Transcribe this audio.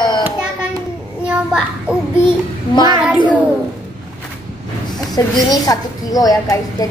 Kita akan nyoba ubi madu. Segini 1 kilo ya guys.